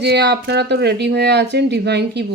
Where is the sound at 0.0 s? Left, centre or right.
Right.